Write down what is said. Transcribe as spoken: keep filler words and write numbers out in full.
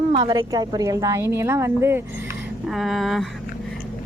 அவரைக்காய் பொரியல் தான். இனியெல்லாம் வந்து.